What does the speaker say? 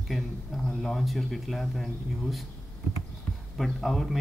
Can launch your GitLab and use. But our